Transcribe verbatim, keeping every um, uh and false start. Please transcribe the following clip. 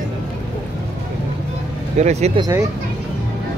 Pero siéntese ahí.